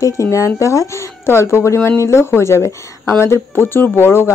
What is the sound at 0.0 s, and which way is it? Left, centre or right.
Speech, left.